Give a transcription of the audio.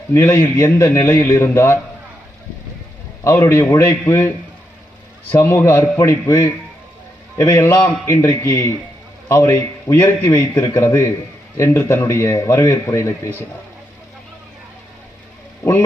நிலையில் எந்த நிலையில் இருந்தார், அவருடைய உழைப்பு, சமூக அர்ப்பணிப்பு இவையெல்லாம் இன்றைக்கு அவரை உயர்த்தி வைத்திருக்கிறது என்று தன்னுடைய வரவேற்புரையில பேசினார்.